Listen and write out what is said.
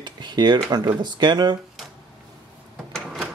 Here under the scanner.